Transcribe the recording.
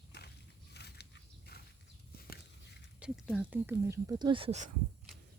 Check natin kung meron pa ito. Sus.